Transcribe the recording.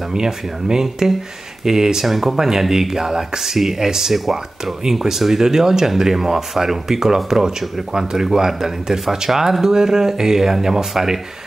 Mia finalmente, e siamo in compagnia di Galaxy S4. In questo video di oggi andremo a fare un piccolo approccio per quanto riguarda l'interfaccia hardware e andiamo a fare